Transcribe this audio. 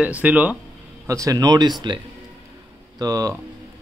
ছিল হচ্ছে no display. তো।